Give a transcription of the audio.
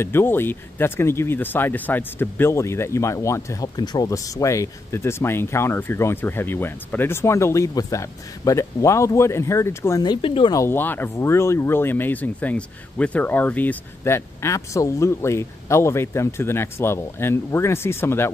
Dually, that's going to give you the side-to-side stability that you might want to help control the sway that this might encounter if you're going through heavy winds. But I just wanted to lead with that. But Wildwood and Heritage Glen, they've been doing a lot of really, really amazing things with their RVs that absolutely elevate them to the next level. And we're going to see some of that.